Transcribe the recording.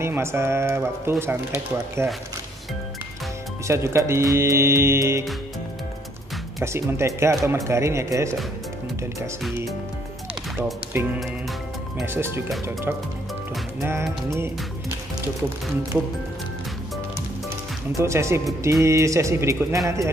Masa waktu santai keluarga. Bisa juga dikasih mentega atau margarin ya guys. Kemudian dikasih topping meses juga cocok. Donatnya ini cukup empuk. Untuk sesi berikutnya nanti.